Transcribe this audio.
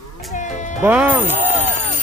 Bang!